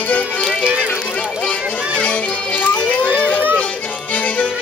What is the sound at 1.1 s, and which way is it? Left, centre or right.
Run, left.